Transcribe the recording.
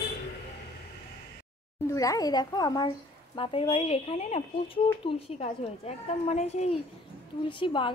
বন্ধুরা, এই দেখো আমার বাপের বাড়ির এখানে না প্রচুর তুলসী গাছ হয়েছে, একদম মানে সেই তুলসী বাগান।